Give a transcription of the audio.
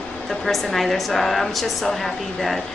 the person either. So I'm just so happy that